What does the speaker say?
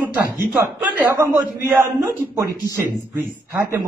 Tutahitwa twende hakwamba kuti we are not politicians, please. Hatembo.